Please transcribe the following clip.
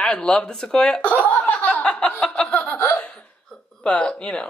I love the Sequoia. But, you know.